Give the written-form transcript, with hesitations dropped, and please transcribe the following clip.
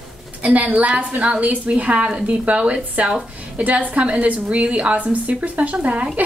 And then last but not least, we have the bow itself. It does come in this really awesome, super special bag.